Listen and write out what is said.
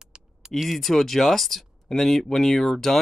Easy to adjust. And then when you're done,